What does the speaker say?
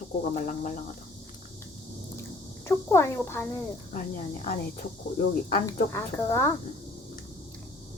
초코가 말랑말랑하다. 초코 아니고 바닐라. 아니, 안에 초코. 여기 안쪽 아, 초코. 그거?